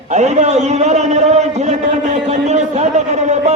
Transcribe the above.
ఐదో ఈవేళ నిర్వహించినటువంటి యొక్క న్యూ కేటగిరీ.